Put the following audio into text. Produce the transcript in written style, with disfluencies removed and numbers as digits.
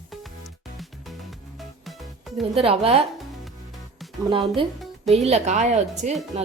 இது வந்து ரவை நான் வந்து வெயிலில் காய வச்சு.